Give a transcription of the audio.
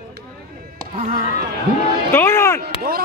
2 run.